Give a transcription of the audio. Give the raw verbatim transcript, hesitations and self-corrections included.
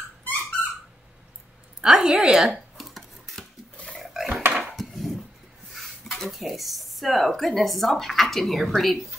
I hear ya. Okay, so goodness, it's all packed in here pretty.